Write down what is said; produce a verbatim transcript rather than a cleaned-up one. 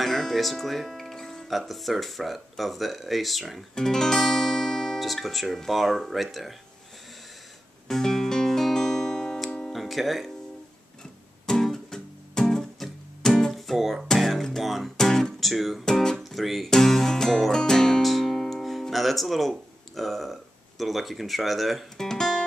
Minor, basically, at the third fret of the A string. Just put your bar right there. Okay. Four and one, two, three, four, and. Now that's a little, uh, little lick you can try there.